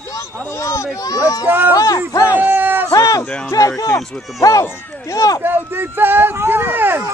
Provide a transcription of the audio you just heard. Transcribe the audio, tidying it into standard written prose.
I don't want to make. Let's go, defense! Second down, Hurricanes with the ball. Let's go, defense! Get in!